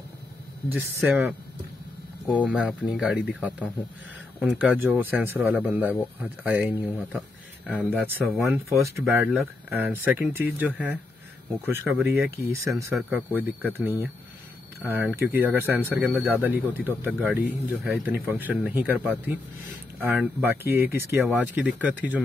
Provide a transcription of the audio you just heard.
जिससे को मैं अपनी गाड़ी दिखाता हूँ, उनका जो सेंसर वाला बंदा है वो आज आया ही नहीं हुआ था। And that's one first bad luck. And second चीज़ जो है वो खुशखबरी है कि इस सेंसर का कोई दिक्कत नहीं है। एंड क्योंकि अगर सेंसर के अंदर ज़्यादा लीक होती तो अब तक गाड़ी जो है इतनी फंक्शन नहीं कर पाती। एंड बाकी एक इसकी आवाज़ की दिक्कत थी जो।